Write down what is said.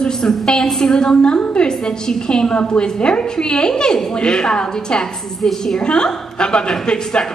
Were some fancy little numbers that you came up with. Very creative when you filed your taxes this year, huh? How about that big stack of